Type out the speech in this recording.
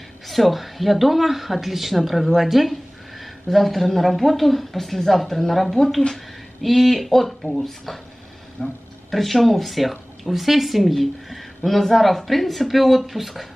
Все, я дома, отлично провела день. Завтра на работу, послезавтра на работу и отпуск. Да. Причем у всех, у всей семьи. У Назара, в принципе, отпуск.